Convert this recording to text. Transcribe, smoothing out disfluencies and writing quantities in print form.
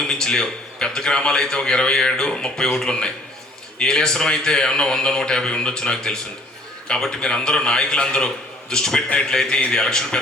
మించి లేవు. పెద్ద గ్రామాలు అయితే ఒక 27-30 ఓట్లు ఉన్నాయి. ఏలేశ్వరం అయితే ఏమన్నా 100-150 ఉండొచ్చు నాకు తెలుస్తుంది. కాబట్టి మీరు అందరూ నాయకులందరూ దృష్టి పెట్టినట్లయితే ఇది ఎలక్షన్.